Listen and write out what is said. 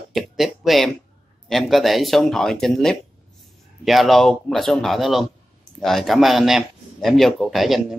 Trực tiếp với em. Em có để số điện thoại trên clip, Zalo cũng là số điện thoại đó luôn. Rồi cảm ơn anh em, để em vô cụ thể cho anh em.